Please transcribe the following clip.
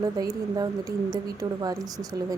தைரியம் தான் வந்துட்டு இந்த வீட்டோட வாரிசுன்னு சொல்லுவேன்.